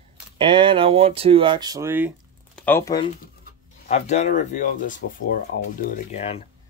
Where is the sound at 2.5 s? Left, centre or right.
Centre.